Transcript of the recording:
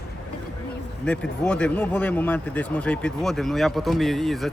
Не підводив. Ну, були моменти, десь може і підводив, але я потім і за.